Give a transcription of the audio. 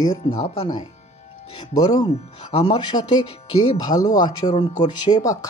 না বানায়, বরং আমার সাথে কে ভালো আচরণ করছে বা।